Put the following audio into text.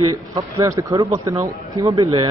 Fallegasti körfuboltinn á tímabili.